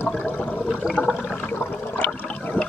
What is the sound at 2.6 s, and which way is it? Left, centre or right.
Water, left.